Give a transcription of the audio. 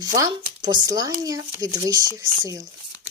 Вам послання від вищих сил.